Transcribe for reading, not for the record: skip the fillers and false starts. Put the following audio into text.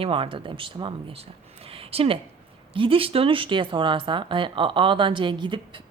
Vardır demiş, tamam mı gençler? Şimdi gidiş dönüş diye sorarsa, hani A'dan C'ye gidip